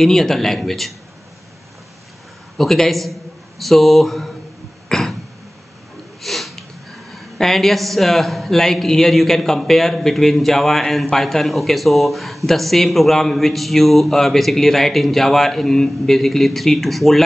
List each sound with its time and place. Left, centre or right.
0.0 s a man's voice: centre
2.5 s a man's voice: centre
4.8 s cough: centre
6.2 s sniff: centre
7.2 s a man's voice: centre